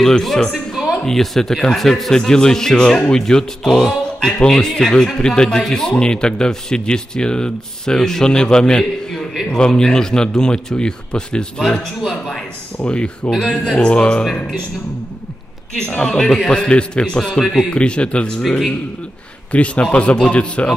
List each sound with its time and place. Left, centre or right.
0.0 s speech: centre
0.5 s music: centre
1.0 s a man's voice: centre
16.0 s a man's voice: centre
19.5 s a man's voice: left